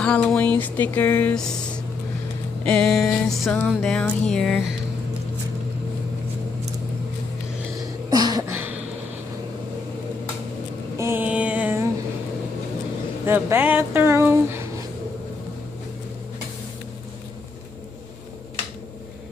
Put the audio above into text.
Halloween stickers and some down here. And the bathroom.